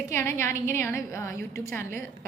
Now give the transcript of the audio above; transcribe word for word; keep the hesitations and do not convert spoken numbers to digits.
ഇതൊക്കെയാണ് ഞാൻ ഇങ്ങനെയാണ് യൂട്യൂബ് ചാനൽ.